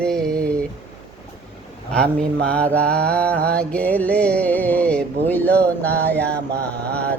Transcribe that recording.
আমি মারা গেলে বইল না আমার।